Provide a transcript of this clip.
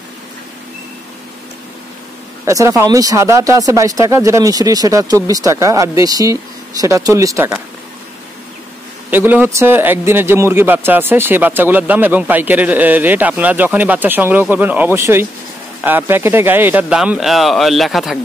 এছাড়া ফাউমি সাদাটা আছে 22 টাকা, যেটা মিশরি সেটা 24 টাকা, আর দেশি সেটা 40 টাকা। এগুলো হচ্ছে একদিনের যে মুরগির বাচ্চা আছে সেই বাচ্চাগুলোর দাম এবং পাইকারের রেট। আপনারা যখনই বাচ্চা সংগ্রহ করবেন অবশ্যই প্যাকেটে গায়ে এটার দাম লেখা থাকবে।